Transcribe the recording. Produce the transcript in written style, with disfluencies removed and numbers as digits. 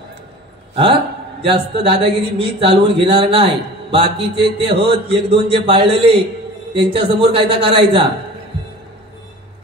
हा, जास्त दादागिरी मी चालवून घेणार नाही. बाकीचे ते होत एक दोन जे पाळलेले त्यांच्या समोर काय करायचा.